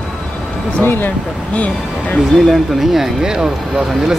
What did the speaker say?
Disneyland तो नहीं है, डिज्नीलैंड तो नहीं आएंगे और लॉस एंजलिस।